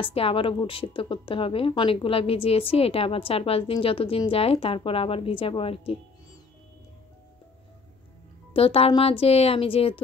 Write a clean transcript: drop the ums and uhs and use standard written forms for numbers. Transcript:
আজকে আবারও বুট সিদ্ধ করতে হবে। অনেকগুলা ভিজিয়েছি, এটা আবার 4-5 দিন যতদিন যায় তারপর আবার ভিজাবো আর কি। তো তার মাঝে আমি যেহেতু